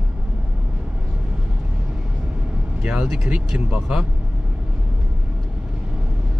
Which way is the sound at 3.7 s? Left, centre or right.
Centre.